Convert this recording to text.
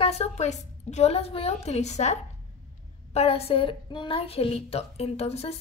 Caso, pues yo las voy a utilizar para hacer un angelito. Entonces